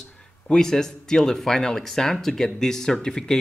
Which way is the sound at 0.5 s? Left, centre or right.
Centre.